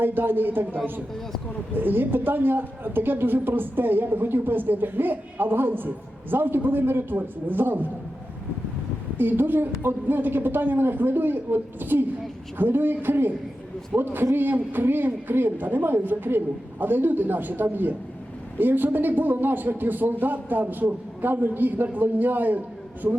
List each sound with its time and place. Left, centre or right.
0.0 s a woman's voice: right
9.1 s a woman's voice: right